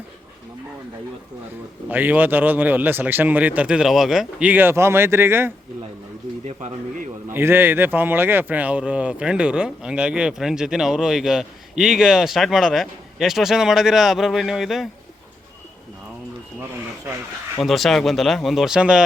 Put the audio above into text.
ನಮ್ಮ ಒಂದು 50, 60. 50, 60 ಮರಿ ಒಳ್ಳೆ ಸೆಲೆಕ್ಷನ್ ಮರಿ ತರ್ತಿದ್ರು ಅವಾಗ. ಈಗ ಫಾರ್ಮ್ ಐತ್ರಿ ಈಗ? ಇಲ್ಲ, ಇದು ಇದೇ ಫಾರಮಿಗೆ ಇವಾಗ ನಾವು. ಇದೇ ಫಾರ್ಮ್ ಒಳಗೆ ಅವ್ರ ಫ್ರೆಂಡ್ ಇವರು. ಹಂಗಾಗಿ ಫ್ರೆಂಡ್ ಜೊತೆನ ಅವರು ಈಗ ಈಗ ಸ್ಟಾರ್ಟ್ ಮಾಡಾರೆ. ಎಷ್ಟು ವರ್ಷದಿಂದ ಮಾಡೋದಿರ ಅಬ್ರಾರ್ ಭಾಯ್ ನೀವು ಇದು? ನಾವೊಂದು ಸುಮಾರು ಒಂದು ವರ್ಷ ಆಯಿತು. ಒಂದು ವರ್ಷ ಆಗಿ ಬಂತಲ್ಲ, ಒಂದು ವರ್ಷದಿಂದ.